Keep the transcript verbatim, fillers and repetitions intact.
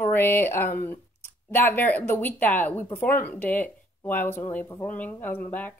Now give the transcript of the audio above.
For it. Um, that very the week that we performed it, well, I wasn't really performing. I was in the back.